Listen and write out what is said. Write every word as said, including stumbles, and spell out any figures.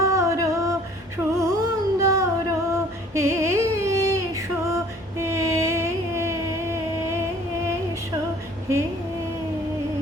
সুন্দর এসো এসো হে।